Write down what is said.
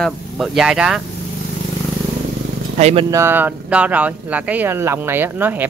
Dài ra thì mình đo rồi là cái lòng này nó hẹp.